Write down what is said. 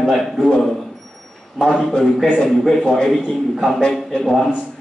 Like do a multiple requests and you wait for everything to come back at once.